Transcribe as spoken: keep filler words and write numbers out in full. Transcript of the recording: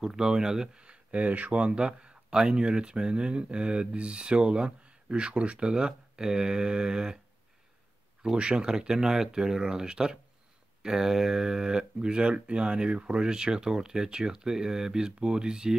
Burada oynadı. E, şu anda aynı yönetmenin e, dizisi olan Üç Kuruş'ta da e, Ruşen karakterine hayat veriyor arkadaşlar. E, güzel yani bir proje çıktı, ortaya çıktı. E, biz bu diziyi